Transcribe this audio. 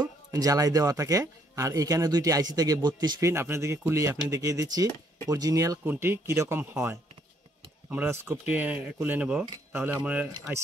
জ্বালাই দেওয়া থাকে। আর এখানে দুইটি আইসি থাকে 32 পিন। আপনাদেরকে খুলিয়ে আপনি দেখিয়ে দিচ্ছি অরিজিনাল কোনটি কীরকম হয়। আমরা স্কোপটি খুলে নেব, তাহলে আমরা আইসি।